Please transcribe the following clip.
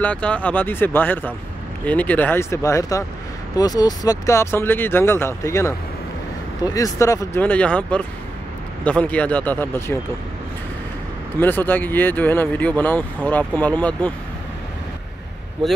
इलाका आबादी से बाहर था, यानी कि रिहाइश से बाहर था। तो उस वक्त का आप समझ लें कि जंगल था, ठीक है ना। तो इस तरफ जो है ना यहाँ पर दफन किया जाता था बच्चियों को। तो मैंने सोचा कि ये जो है ना वीडियो बनाऊँ और आपको मालूमात दूँ। मुझे।